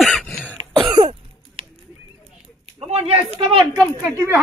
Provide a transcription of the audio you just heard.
Come on, yes, come on, come, come, give me a